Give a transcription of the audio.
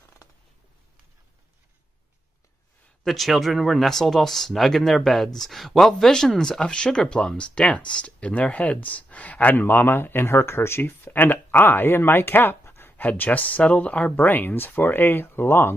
The children were nestled all snug in their beds, while visions of sugar plums danced in their heads. And Mamma in her kerchief, and I in my cap, had just settled our brains for a long.